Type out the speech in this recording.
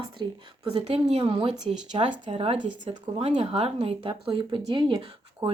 Настрій, позитивні емоції, щастя, радість, святкування гарної теплої події в колі.